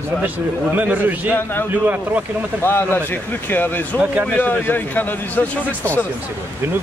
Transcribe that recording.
و même ال rejet plus loin 3 كيلومتر. Ah là, j'ai cru qu'il y a un réseau, il y a une canalisation.